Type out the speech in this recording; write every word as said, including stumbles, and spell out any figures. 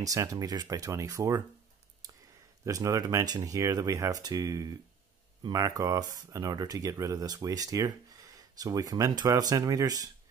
Centimeters by twenty-four. There's another dimension here that we have to mark off in order to get rid of this waste here. So we come in twelve centimeters.